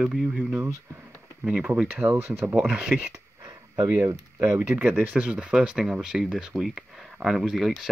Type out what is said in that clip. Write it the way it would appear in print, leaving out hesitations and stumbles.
Who knows? I mean, you probably tell since I bought an Elite. Yeah, we did get this. This was the first thing I received this week, and it was the Elite.